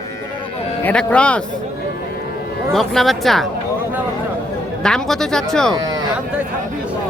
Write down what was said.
এটা ক্রস বকনা বাচ্চা। দাম কত চাচ্ছ?